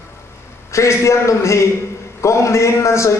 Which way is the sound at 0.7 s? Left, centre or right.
Left.